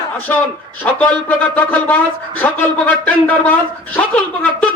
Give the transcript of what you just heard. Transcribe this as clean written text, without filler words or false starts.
আসুন, সকল প্রকার দখলবাজ, সকল প্রকার টেন্ডারবাজ, সকল প্রকার।